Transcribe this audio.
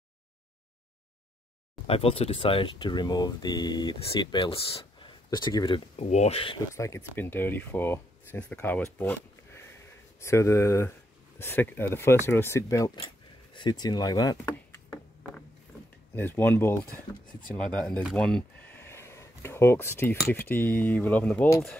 I've also decided to remove the seat belts just to give it a wash. Looks like it's been dirty for since the car was bought. So the first row seat belt sits in like that. And there's one bolt sits in like that, and there's one Torx T50 will open the bolt.